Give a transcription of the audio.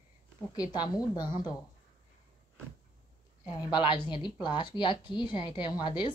Porque tá mudando, ó. É uma embalagenzinha de plástico. E aqui, gente, é um adesivo.